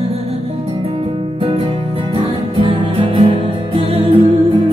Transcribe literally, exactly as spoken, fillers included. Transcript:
안타까운.